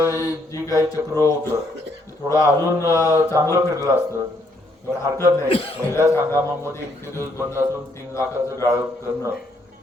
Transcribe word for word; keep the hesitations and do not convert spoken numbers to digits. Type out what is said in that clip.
जी काही चक्र होतं ते थोडं अजून अं, चांगलं फिरलं असतं, पण हरकत नाही. पहिल्याच हंगामामध्ये इतके दिवस बंद असून तीन लाखाचं गाळप करणं.